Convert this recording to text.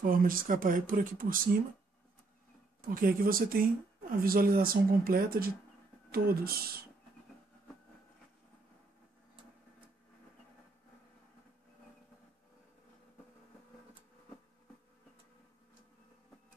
Forma de escapar é por aqui por cima, porque aqui você tem a visualização completa de todos.